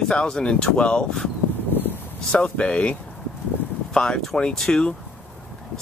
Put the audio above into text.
2012 South Bay 522.